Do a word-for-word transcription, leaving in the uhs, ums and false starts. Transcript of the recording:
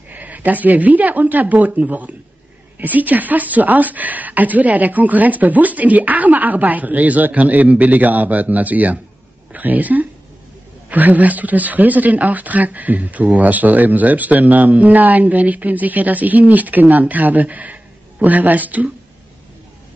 Dass wir wieder unterboten wurden. Es sieht ja fast so aus, als würde er der Konkurrenz bewusst in die Arme arbeiten. Fräser kann eben billiger arbeiten als ihr. Fräser? Woher weißt du, dass Fräser den Auftrag... Du hast doch eben selbst den Namen. Nein, Ben, ich bin sicher, dass ich ihn nicht genannt habe. Woher weißt du?